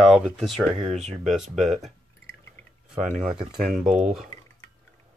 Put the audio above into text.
But this right here is your best bet. Finding like a thin bowl.